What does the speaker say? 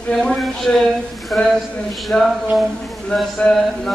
Прямуючи хресним шляхом, несе на